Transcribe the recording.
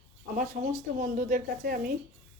আমার সমস্ত বন্ধুদের কাছে আমি